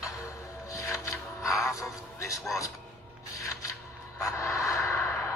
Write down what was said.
Half of this was.